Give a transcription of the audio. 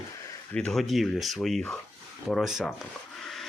відгодівлі своїх поросяток.